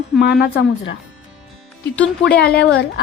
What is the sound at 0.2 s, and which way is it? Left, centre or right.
Speech, left.